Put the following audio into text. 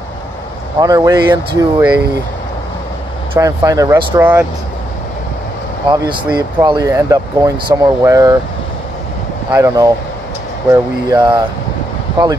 On our way into a try and find a restaurant. Obviously, probably end up going somewhere where, I don't know, where we probably